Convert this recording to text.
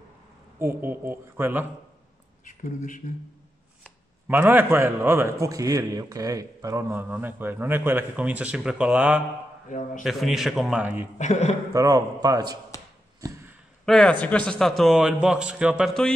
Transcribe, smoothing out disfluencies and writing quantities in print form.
Oh, è quella? Spero di sì. Ma non è quello, vabbè, Fokiri, ok, però no, non è quella. Non è quella che comincia sempre con la A e finisce con Maghi. Però pace. Ragazzi, questo è stato il box che ho aperto io.